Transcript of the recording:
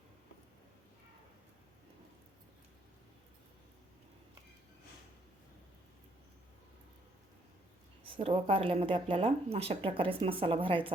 सर्व कारल्यामध्ये आपल्याला अशा प्रकारेच मसाला भरायचा.